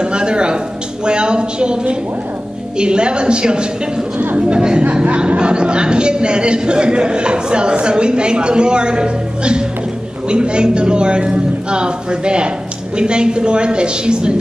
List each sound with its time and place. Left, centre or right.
0.0 s a woman's voice: right
5.0 s a woman's voice: right